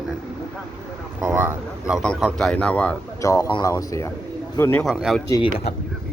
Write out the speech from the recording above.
เพราะว่าเราต้องเข้าใจนะว่าจอของเราเสีย รุ่นนี้ของ LG นะครับ